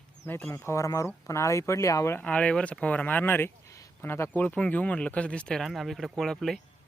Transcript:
नाही तर मग फवारा मारू. पण आळी पडली, आळीवरचा फवारा मारणार आहे. पण आता कोळपून घेऊ म्हटलं, कसं दिसतंय रान. आम्ही इकडे कोळपलंय.